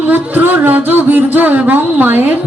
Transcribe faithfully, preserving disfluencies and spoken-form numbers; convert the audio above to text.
মূত্র, রজ, বীর্য এবং মায়ের।